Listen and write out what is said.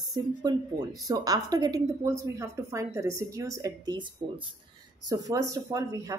Simple pole. So after getting the poles, we have to find the residues at these poles. So first of all, we have